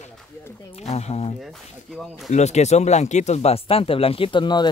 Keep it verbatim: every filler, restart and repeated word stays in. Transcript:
Ajá. Los que son blanquitos, bastante blanquitos, no.